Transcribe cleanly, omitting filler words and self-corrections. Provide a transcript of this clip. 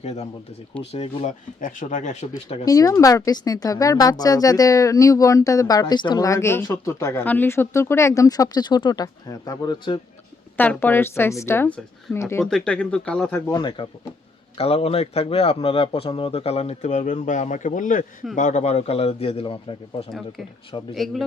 দাম বলতেছি। খুচরা এগুলা 100 টাকা, 120 টাকা। মিনিমাম 12 পিস নিতে হবে। আর বাচ্চা যাদের নিউ বর্ন তাদের 12 পিস তো লাগেই। 70 টাকা। অনলি 70 করে, একদম সবচেয়ে ছোটটা। হ্যাঁ, তারপর হচ্ছে তারপরের সাইজটা। আর প্রত্যেকটা কিন্তু কালার থাকবে অনেক আপু, কালার অনেক থাকবে, আপনারা পছন্দ মতো কালার নিতে পারবেন, বা আমাকে বললে 12টা 12 কালার দিয়ে দিলাম আপনাকে পছন্দ করে সব ডিজাইন। এগুলো।